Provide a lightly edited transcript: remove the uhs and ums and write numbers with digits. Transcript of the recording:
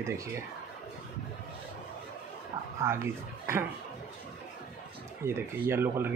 देखिए आगे, ये देखिए येलो कलर।